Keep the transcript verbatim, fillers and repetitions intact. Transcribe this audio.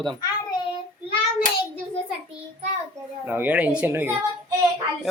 अरे लाव ना एक दिवसासाठी, काय होतं? नाव घ्या, टेन्शन नाही घेऊ.